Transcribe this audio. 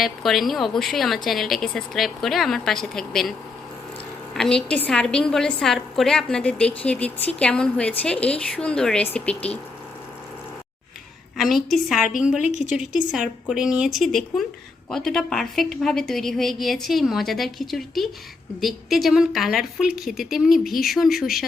করেননি, অবশ্যই আমার চ্যানেলটাকে সাবস্ক্রাইব করে আমার পাশে থাকবেন। আমি একটি সার্ভিং বলে সার্ভ করে আপনাদের দেখিয়ে দিচ্ছি কেমন হয়েছে এই সুন্দর রেসিপিটি। আমি একটি সার্ভিং বলে খিচুড়িটি সার্ভ করে নিয়েছি। দেখুন কতটা পারফেক্টভাবে তৈরি হয়ে গিয়েছে এই মজাদার খিচুড়িটি। দেখতে যেমন কালারফুল, খেতে তেমনি ভীষণ সুস্বাদু।